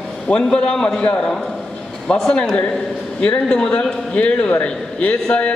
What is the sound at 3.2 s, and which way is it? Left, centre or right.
A man's voice, left.